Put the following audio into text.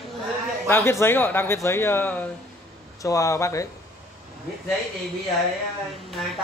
Đang viết giấy các bạn, đang viết giấy cho bác đấy. Viết giấy thì bây giờ.